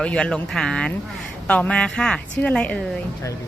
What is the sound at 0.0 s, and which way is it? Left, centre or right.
Speech, centre.